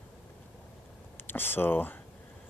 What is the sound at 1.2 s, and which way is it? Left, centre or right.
Speech, left.